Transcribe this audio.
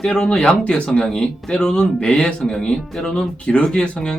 때로는 양띠의 성향이, 때로는 매의 성향이, 때로는 기러기의 성향이.